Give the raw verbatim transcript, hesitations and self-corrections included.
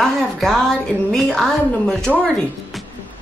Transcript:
I have God in me, I am the majority.